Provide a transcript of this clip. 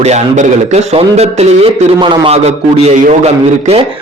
அன்பர்களுக்கு சொந்தத்திலேயே திருமணமாகக்கூடிய யோகம் இருக்கு.